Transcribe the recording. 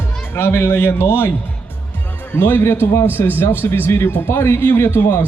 Правильно є Ной. Ной врятувався, взяв собі звірів по парі і врятувався.